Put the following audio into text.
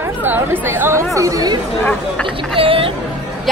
So let me say OTD. Did you good?